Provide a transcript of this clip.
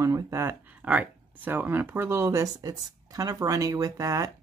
With that. All right, so I'm going to pour a little of this. It's kind of runny with that.